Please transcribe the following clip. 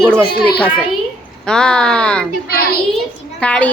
ગોળ વસ્તુ દેખાશે. હા, થાળી.